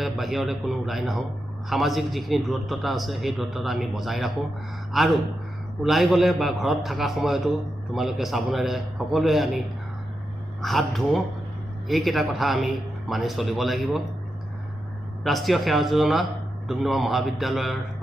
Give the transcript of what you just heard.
বাহিৰলৈ কোনো ওলাই নাহোঁ। সামাজিক যিখিনি দূৰত্বতা আছে, সেই দূৰত্বতা আমি বজাই ৰাখোঁ আৰু ওলাই গ'লে বা ঘৰত থকা সময়তো তোমালোকে চাবোনেৰে সকলোৱে আমি হাত ধুওঁ। এইকেইটা কথা আমি মানি চলিব লাগিব। ৰাষ্ট্ৰীয় সেৱা যোজনা ডুমডুমা মহাবিদ্যালয়ৰ।